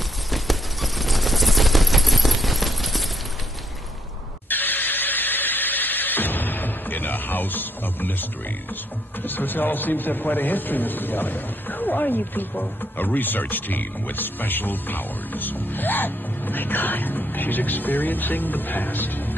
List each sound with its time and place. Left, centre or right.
0.3 s a sound: centre
4.5 s squeal: left
9.2 s a man's voice: left